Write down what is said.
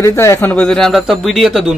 তো এখন বুঝি আমরা তো ভিডিও তো।